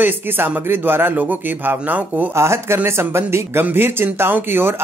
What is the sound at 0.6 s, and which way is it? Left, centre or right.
Speech, right.